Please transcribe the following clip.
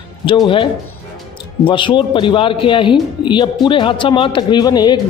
जो है वसोर परिवार के ही। यह पूरे हादसा में तकरीबन 1